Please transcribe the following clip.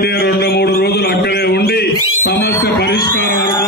2-3 రోజులు అక్కడే ఉండి సమస్య పరిష్కారం.